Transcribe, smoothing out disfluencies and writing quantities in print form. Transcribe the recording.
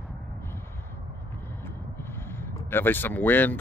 Definitely some wind.